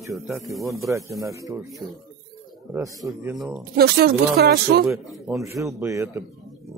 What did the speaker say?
Что, так и вон братья наши тоже что. Раз суждено. Ну все же будет хорошо. Чтобы он жил бы, это.